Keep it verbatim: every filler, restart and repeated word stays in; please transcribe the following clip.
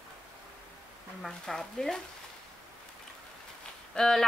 Immancabile. Eh, la